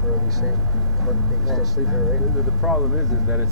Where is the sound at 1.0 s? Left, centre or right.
Centre.